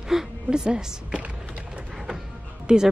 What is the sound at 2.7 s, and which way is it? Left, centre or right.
Speech, centre.